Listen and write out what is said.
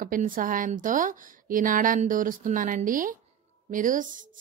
Pen సహాయంతో ఈ నాడాన్ని దూరుస్తున్నానండి. మీరు.